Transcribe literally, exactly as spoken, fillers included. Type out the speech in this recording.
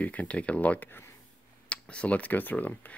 You can take a look. So let's go through them.